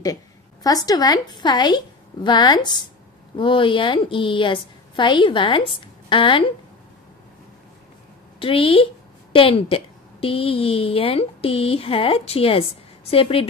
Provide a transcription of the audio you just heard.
First one, 5 ones, ONES, 5 ones and 3 tenth, TENTHS. So எப்படி?